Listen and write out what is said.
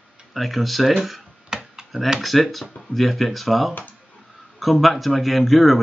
I can save and exit the FBX file, come back to my GameGuru